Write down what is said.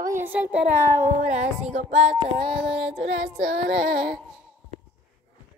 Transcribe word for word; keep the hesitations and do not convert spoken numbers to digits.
Voy a saltar ahora, sigo pasando la zona.